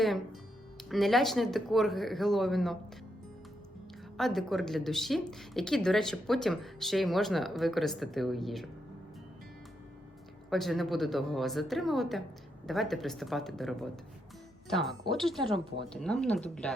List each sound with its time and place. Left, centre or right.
0.8 s speech: centre
4.2 s speech: centre
10.5 s speech: centre